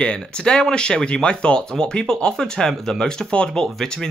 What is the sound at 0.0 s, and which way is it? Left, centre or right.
Speech, left.